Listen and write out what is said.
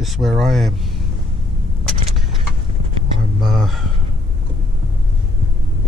This is where I am. I'm